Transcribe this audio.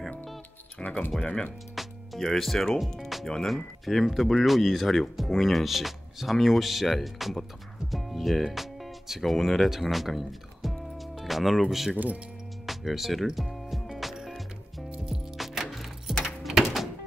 해요. 장난감 뭐냐면 이 열쇠로 여는 BMW 246 02년식 325Ci 컨버터. 이게 제가 오늘의 장난감입니다. 되게 아날로그식으로 열쇠를.